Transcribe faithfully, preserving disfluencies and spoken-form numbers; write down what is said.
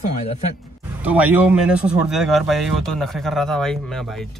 तो भाई वो मैंने उसको छोड़ दिया घर भाई, वो तो नखरे कर रहा था भाई। मैं भाई।